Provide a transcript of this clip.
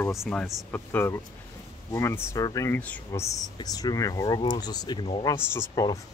Was nice, but the woman serving was extremely horrible, just ignore us, just brought a